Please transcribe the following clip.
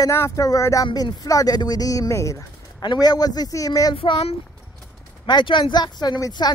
Then afterward, I'm being flooded with email. And where was this email from? My transaction with